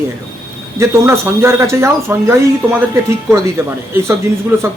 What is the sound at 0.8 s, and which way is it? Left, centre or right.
Speech, centre.